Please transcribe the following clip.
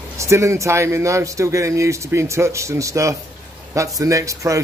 Still in the taming though, still getting used to being touched and stuff. That's the next